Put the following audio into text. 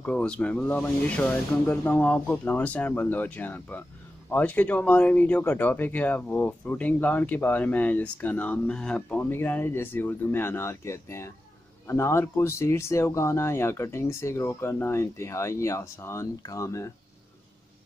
को उसमें मुल्ला बंगेश welcome करता हूँ आपको flowers and Baloch channel पर। आज के जो हमारे वीडियो का टॉपिक है वो फ्रूटिंग प्लांट के बारे में है, जिसका नाम है पोमीग्रेनेट, जिसे उर्दू में अनार कहते हैं। अनार को सीड से उगाना या कटिंग से ग्रो करना इंतहाई आसान काम है।